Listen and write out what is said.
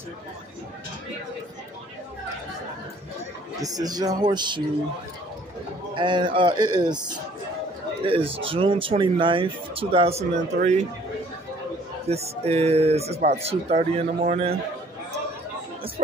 This is your horseshoe. And it is June 29th, 2003. It's about 2:30 in the morning. It's